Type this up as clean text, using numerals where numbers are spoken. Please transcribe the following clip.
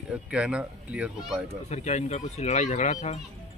कहना क्लियर हो पाएगा। तो सर क्या इनका कुछ लड़ाई झगड़ा था?